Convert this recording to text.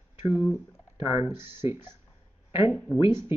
2 times 6, and we still